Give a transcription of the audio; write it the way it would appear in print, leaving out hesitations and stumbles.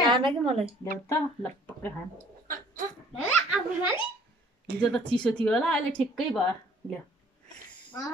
कि मलाई। ल्याउ त, लप्पक्कै खानु। हिजो त चिसो थियो होला, अहिले ठिकै भयो। ल्याउ।